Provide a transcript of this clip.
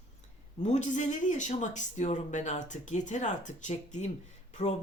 Mucizeleri yaşamak istiyorum ben artık. Yeter artık çektiğim problem.